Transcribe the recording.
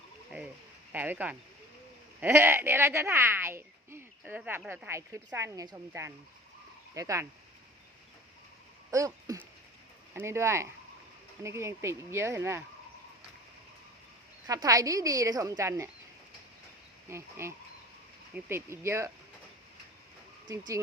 เออแปะไว้ก่อน เออเดี๋ยวเราจะถ่ายคลิปสั้นไงชมจันทร์เดี๋ยวก่อน อึ๊บ อันนี้ด้วย อันนี้ก็ยังติดอีกเยอะเห็นไหมขับถ่ายดีดีเลยชมจันทร์เนี่ยนี่ยังติดอีกเยอะ จริงๆ